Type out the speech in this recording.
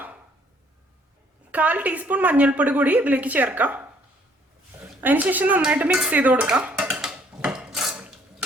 1/4 teaspoon മഞ്ഞൾപ്പൊടി കൂടി ഇതിലേക്ക് ചേർക്കാം. അതിനുശേഷം നന്നായിട്ട് മിക്സ് ചെയ്ത് കൊടുക്കാം.